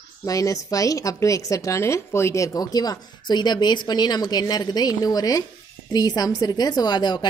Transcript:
Minus 5 up to எக்ஸட்ரான்னு போயிட்டே இருக்கும், ஓகேவா? ஸோ இதை பேஸ் பண்ணி நமக்கு என்ன இருக்குது? இன்னும் ஒரு த்ரீ சம்ஸ் இருக்குது. ஸோ அதை.